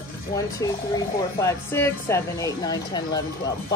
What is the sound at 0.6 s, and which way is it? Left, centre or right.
Speech, centre.